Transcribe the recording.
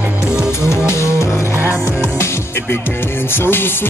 Don't know what happened. It began so slow.